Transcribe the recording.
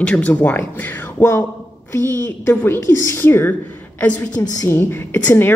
In terms of y? Well, the radius here, as we can see, it's an